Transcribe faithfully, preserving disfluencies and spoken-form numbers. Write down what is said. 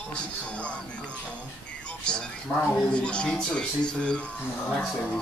Tomorrow we'll eat pizza or seafood, and then the next day we.